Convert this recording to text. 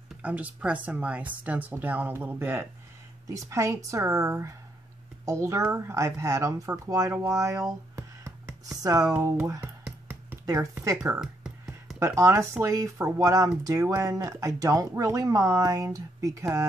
I'm just pressing my stencil down a little bit. These paints are older. I've had them for quite a while, so they're thicker. But honestly, for what I'm doing, I don't really mind because